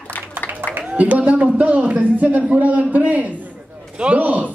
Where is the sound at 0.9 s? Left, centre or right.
Right.